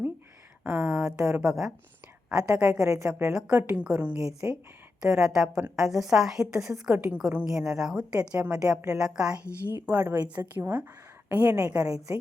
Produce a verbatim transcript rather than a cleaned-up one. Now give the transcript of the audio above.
तर बघा, आता काय करायचं, आपल्याला कटिंग करून घ्यायचे. तर आता आपण जसं आहे तसंच कटिंग करून घेणार आहोत. त्याच्यामध्ये आपल्याला काहीही वाढवायचं किंवा हे नाही करायचं.